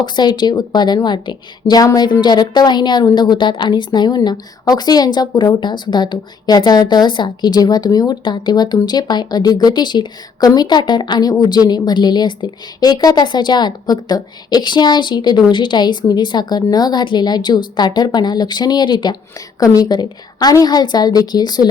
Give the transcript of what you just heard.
ऑक्साईडचे उत्पादन वाढते, ज्यामुळे तुमच्या रक्तवाहिन्या रुंद होतात आणि स्नायूंना ऑक्सिजनचा पुरवठा सुधारतो. याचा अर्थ असा की जेव्हा तुम्ही उठता तेव्हा तुमचे पाय अधिक गतिशील, कमी ताठर आणि ऊर्जेने भरलेले असतील. एका तासाच्या आत फक्त 180 ते 240 मिली साखर न घातलेला ज्यूस ताठरपणा लक्षणीयरित्या कमी करेल आणि हालचाल देखील सुलभ.